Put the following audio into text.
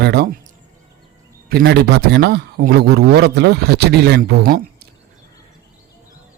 இடம். பின்னாடி பார்த்தீங்கன்னா உங்களுக்கு ஒரு ஓரத்தில் ஹெச்டி லைன் போகும்.